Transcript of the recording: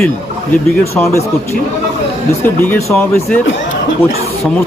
যে ব্রিগেড সমাবেশ করছি, বিশেষ করে ব্রিগেড সমাবেশের।